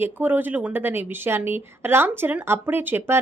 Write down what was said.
ఎక్కువ రోజులు ఉండదనే విషయాన్ని రామ్ చరణ్ అప్పుడే చెప్పారు.